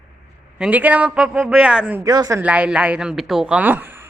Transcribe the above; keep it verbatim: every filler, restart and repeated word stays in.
Hindi ka naman papabayaan ng Diyos. Ang layo-layo ng bituka mo.